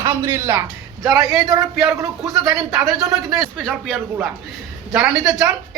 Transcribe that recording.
আলহামদুলিল্লাহ, যারা এই ধরনের পেয়ারগুলো খুঁজে থাকেন তাদের জন্য কিন্তু স্পেশাল পেয়ারগুলো যারা নিতে চান।